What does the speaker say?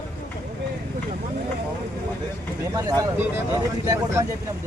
ఏమన్నా సార్, కొట్టమని చెప్పినాం.